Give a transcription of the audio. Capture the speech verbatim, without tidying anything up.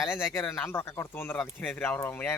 Challenge ಹಾಕ್ಯಾರ, ನಾನು ರೊಕ್ಕ ಕೊಟ್ಟು ತೊಗೊಂಡ್ರ ಅದಕ್ಕೇನೈತ್ರಿ ಅವ್ರ ಮನ್ಯಾಗ.